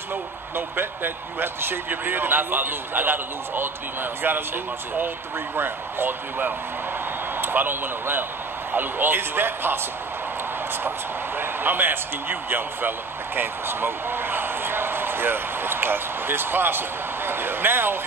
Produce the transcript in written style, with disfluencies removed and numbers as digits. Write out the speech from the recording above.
No bet that you have to shave your beard. Not if I lose. I gotta lose all 3 rounds. You gotta lose all 3 rounds. All 3 rounds. If I don't win a round, I lose all 3 rounds. Is that possible? It's possible. I'm asking you, young fella. I came for smoke. Yeah, it's possible. It's possible. Yeah. Now.